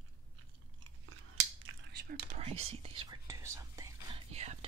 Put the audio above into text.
These were pricey. These were two something. You have to.